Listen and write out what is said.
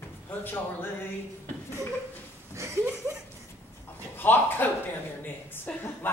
Huh, Charlie? I put hot coke down their necks.